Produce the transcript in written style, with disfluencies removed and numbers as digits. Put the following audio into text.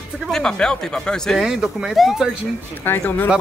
Tem papel? Tem papel isso aí? Tem, documento, tudo certinho. Ah, então meu não.